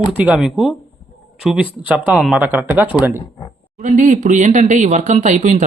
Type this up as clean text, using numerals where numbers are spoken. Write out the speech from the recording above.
పూర్తిగా మీకు చెప్తాను అనమాట. కరెక్ట్గా చూడండి. ఇప్పుడు ఏంటంటే ఈ వర్క్ అంతా అయిపోయిన